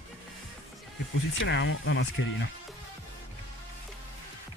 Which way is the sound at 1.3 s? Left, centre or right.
Left.